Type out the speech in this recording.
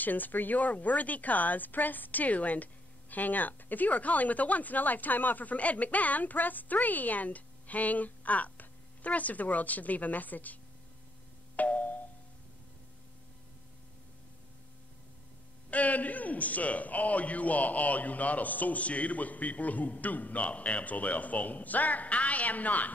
For your worthy cause, press 2 and hang up. If you are calling with a once-in-a-lifetime offer from Ed McMahon, press 3 and hang up. The rest of the world should leave a message. And you, sir, are you or are you not associated with people who do not answer their phone? Sir, I am not.